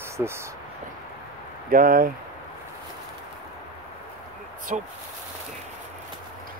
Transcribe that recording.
This guy. So.